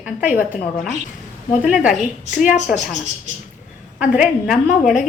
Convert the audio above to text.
ಅಂತ ಇವತ್ತು ನೋಡೋಣ. ಮೊದಲನೇದಾಗಿ ಕ್ರಿಯಾಪ್ರಧಾನ ಅಂದರೆ ನಮ್ಮ ಒಳಗೆ.